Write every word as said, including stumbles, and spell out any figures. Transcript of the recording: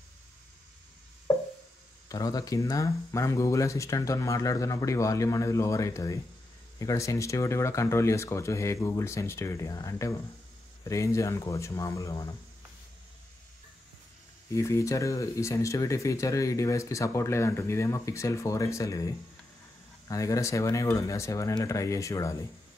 తర్వాత కింద మనం గూగుల్ అసిస్టెంట్తో మాట్లాడుతున్నప్పుడు ఈ వాల్యూమ్ అనేది లోవర్ అవుతుంది. ఇక్కడ సెన్సిటివిటీ కూడా కంట్రోల్ చేసుకోవచ్చు. హే గూగుల్ సెన్సిటివిటీ అంటే రేంజ్ అనుకోవచ్చు మామూలుగా మనం. ఈ ఫీచర్, ఈ సెన్సిటివిటీ ఫీచర్ ఈ డివైస్కి సపోర్ట్ లేదంటుంది. ఇదేమో pixel four XL, ఇది నా దగ్గర సెవెన్ ఏ కూడా ఉంది. ఆ సెవెన్ ఏలో ట్రై చేసి చూడాలి.